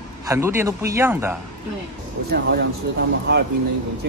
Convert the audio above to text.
很多店都不一样的。对。我现在好想吃他们哈尔滨的一种。